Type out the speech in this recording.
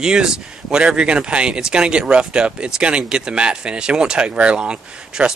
Use whatever you're going to paint. It's going to get roughed up. It's going to get the matte finish. It won't take very long. Trust